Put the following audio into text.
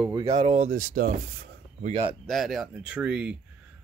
We got all this stuff. We got that out in the tree.